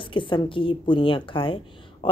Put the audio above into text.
किस्म की ये पूरियाँ खाए।